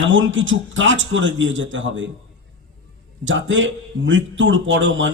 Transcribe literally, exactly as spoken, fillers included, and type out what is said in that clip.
এমন কিছু কাজ করে দিয়ে যেতে হবে যাতে মৃত্যুর পরেও মানুষ।